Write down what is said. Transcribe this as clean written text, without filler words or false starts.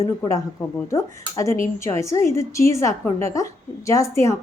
ಕೂಡ ಹಾಕ್ಕೋಬೋದು, ಅದು ನಿಮ್ಮ ಚಾಯ್ಸು. ಇದು ಚೀಸ್ ಹಾಕ್ಕೊಂಡಾಗ ಜಾಸ್ತಿ.